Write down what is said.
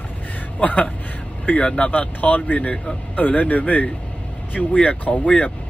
ဖုယီၤနၢ်ဘၣ်ထီတဘ့ၣ်န့ၣ် အၢၣ်လၢန့ၣ်မ့ၢ် စုဝ့ၢ်အခီၣ်ဝ့ၢ်